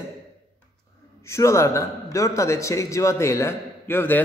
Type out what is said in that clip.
Şuralardan 4 adet çelik civata ile gövdeye